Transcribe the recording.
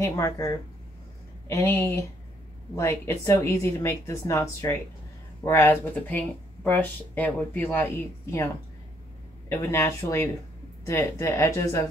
Paint marker, it's so easy to make this not straight. Whereas with the paintbrush, it would be a lot, you know, it would naturally, the edges of